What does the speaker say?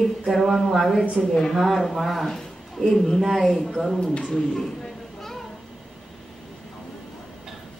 કરવાનું આવે છે વ્યવહારમાં, એ મીનાએ કરવું જોઈએ.